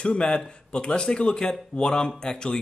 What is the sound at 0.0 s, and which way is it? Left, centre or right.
Speech, left.